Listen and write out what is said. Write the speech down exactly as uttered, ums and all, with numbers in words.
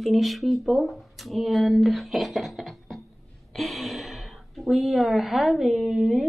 Finish, people, and we are having.